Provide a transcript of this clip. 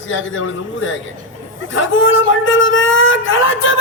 ಆಗಿದೆ, ಅವಳು ನುಂಗುವುದು ಹೇಗೆ? ಖಗೋಳ ಮಂಡಲವೇ ಕಳಚ.